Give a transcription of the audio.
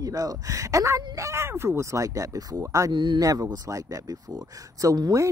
You know, and I never was like that before. I never was like that before. So when